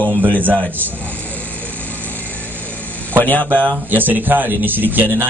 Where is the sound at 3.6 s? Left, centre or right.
Right.